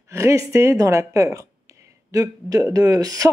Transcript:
rester dans la peur, de